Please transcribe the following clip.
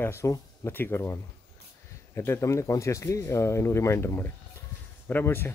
આ શું નથી કરવાનું, એટલે તમને કોન્શિયસલી એનું રિમાઇન્ડર મળે, બરાબર છે?